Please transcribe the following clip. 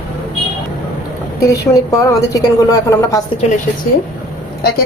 30 minute পর আমাদের চিকেনগুলো এখন আমরা ভাজতে চলে এসেছি। একে।